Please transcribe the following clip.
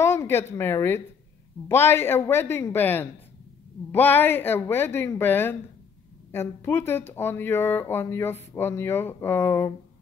Don't get married, buy a wedding band. Buy a wedding band and put it on your